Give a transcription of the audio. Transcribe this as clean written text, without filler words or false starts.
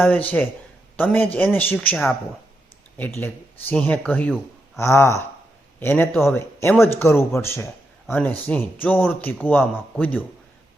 છે, તમે જ એને શિક્ષા આપો. એટલે સિંહે કહ્યું, હા, એને તો હવે એમ જ કરવું પડશે. અને સિંહ જોરથી કૂવામાં કૂદ્યો.